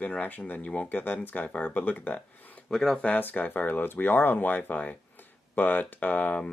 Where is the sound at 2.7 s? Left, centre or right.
Centre.